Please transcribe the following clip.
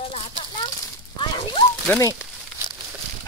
Lata lang. Gani.